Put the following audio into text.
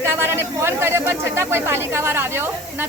પાલિકાવાળાને phone કર્યો પણ છતાં કોઈ પાલિકાવાળા આવ્યો નથી.